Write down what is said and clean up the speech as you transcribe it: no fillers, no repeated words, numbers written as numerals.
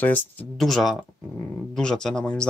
To jest duża, duża cena moim zdaniem.